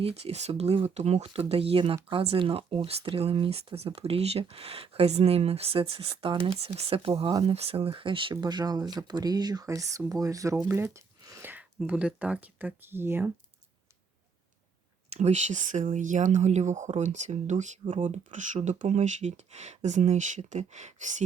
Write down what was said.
Особливо тому, хто дає накази на обстріли міста Запоріжжя. Хай з ними все це станеться, все погане, все лихе, що бажали Запоріжжю, хай з собою зроблять. Буде так і так є. Вищі сили, янголів-охоронців, духів роду, прошу, допоможіть знищити всі.